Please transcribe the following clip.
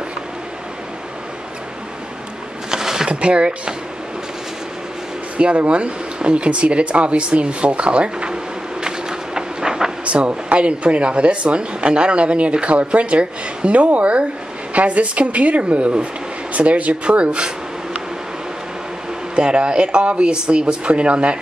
Compare it to the other one, and you can see that it's obviously in full color. So I didn't print it off of this one, and I don't have any other color printer, nor has this computer moved. So there's your proof that it obviously was printed on that.